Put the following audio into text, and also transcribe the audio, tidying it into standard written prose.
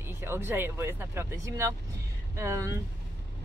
I się ogrzeję, bo jest naprawdę zimno.